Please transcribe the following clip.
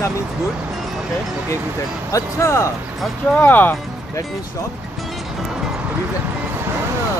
Means good. Okay. Okay, if you said acha, Acha. That means stop. If you said ah.